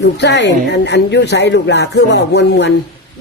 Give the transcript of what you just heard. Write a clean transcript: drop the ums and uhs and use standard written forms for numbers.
ลูกชายอันอยู่ไสลูกหลาคือเว้าม่วนๆ